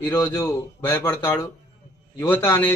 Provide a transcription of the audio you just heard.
ఈరోజు భయపడతాడు. యువత అనేది.